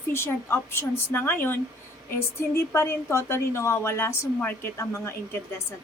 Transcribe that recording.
Efficient options na ngayon is hindi pa rin totally nawawala sa market ang mga incandescent.